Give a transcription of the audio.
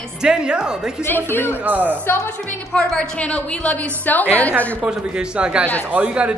Danielle, thank you so much for being a part of our channel. We love you so much. And have your post notifications on, guys. That's all you got to